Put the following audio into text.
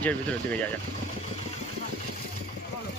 ভিতরের দিকে যাওয়া যাক।